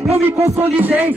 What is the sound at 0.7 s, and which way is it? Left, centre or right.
Music, right.